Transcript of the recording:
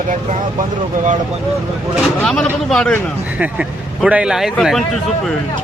15 रुपये भाडं, 25 रुपये पुढे. आम्हाला पण भाडं आहे ना. कुडायला आहेच नाही. 25 रुपये.